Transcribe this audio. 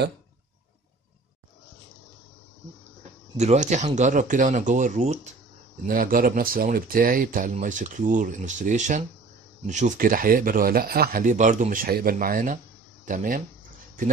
دلوقتي هنجرب كده وأنا جوه ال root ان أنا اجرب نفس الأمر بتاعي بتاع ال my secure installation، نشوف كده هيقبل ولا لا. هنلاقيه برده مش هيقبل معانا. تمام. في.